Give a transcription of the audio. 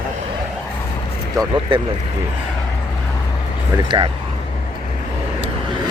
จอดรถเต็มเลยนี่ บรรยากาศ